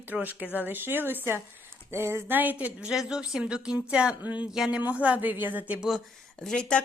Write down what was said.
Трошки залишилося. Знаєте, вже зовсім до кінця я не могла вив'язати, бо вже й так.